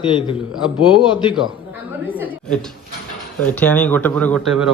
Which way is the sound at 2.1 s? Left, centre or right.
Centre.